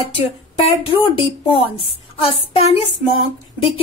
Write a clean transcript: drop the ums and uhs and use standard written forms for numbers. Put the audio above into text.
Pedro de Pons, a Spanish monk, became